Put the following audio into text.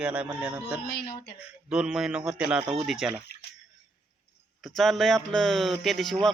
गेलाय म्हणल्यानंतर. 2 महिने होते. 2 महिने होतेला आता उद्याच्याला. तर चाललंय आपलं त्या दिवशी.